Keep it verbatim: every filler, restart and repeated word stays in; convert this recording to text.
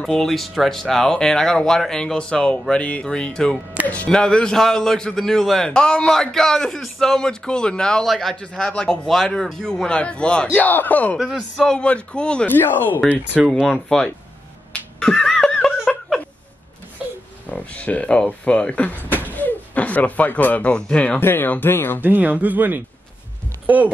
Fully stretched out, and I got a wider angle, so ready, three, two. Now this is how it looks with the new lens. Oh my god, this is so much cooler. Now like I just have like a wider view when I vlog. Yo, this is so much cooler. Yo, three, two, one, fight. Oh shit. Oh fuck. Got a fight club. Oh damn. Damn, damn, damn. Who's winning? Oh.